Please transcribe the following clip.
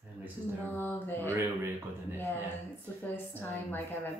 English is Love it. Real, real good, isn't it? Yeah, it's the first time like I've ever.